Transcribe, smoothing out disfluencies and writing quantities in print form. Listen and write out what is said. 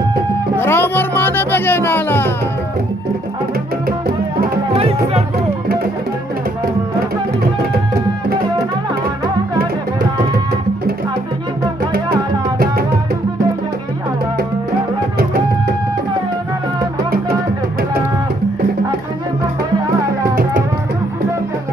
Grand Omar Mané bëggee naa la.